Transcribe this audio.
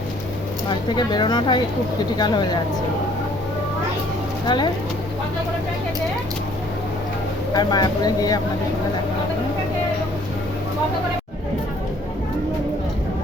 বাড়ি থেকে বেরোনোটাই খুব ক্রিটিক্যাল হয়ে যাচ্ছে। তাহলে আর মায়াপুরে গিয়ে আপনাদের সঙ্গে দেখা হবে।